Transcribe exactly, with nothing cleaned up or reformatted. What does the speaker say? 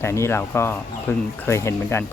แต่นี่เราก็เพิ่งเคยเห็นเหมือนกัน。